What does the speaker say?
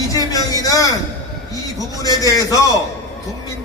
이재명이는 이 부분에 대해서 국민.